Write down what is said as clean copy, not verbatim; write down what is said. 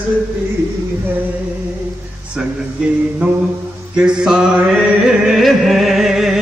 है, संगीनों के साए हैं।